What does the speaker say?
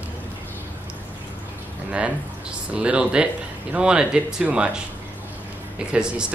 And then just a little dip. You don't want to dip too much because you still